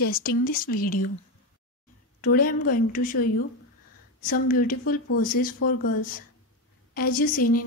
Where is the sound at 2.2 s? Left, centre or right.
Left.